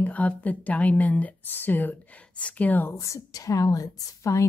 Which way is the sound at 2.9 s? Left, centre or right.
Left.